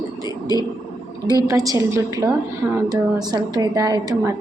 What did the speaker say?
ದೀಪ ಚೆಲ್ಬಿಟ್ಲು. ಅದು ಸ್ವಲ್ಪ ಇದಾಯಿತು. ಮತ್ತು.